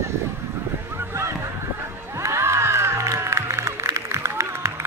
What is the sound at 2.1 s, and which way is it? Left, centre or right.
Music, right.